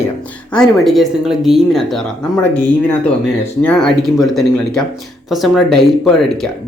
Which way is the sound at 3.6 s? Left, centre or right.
Centre.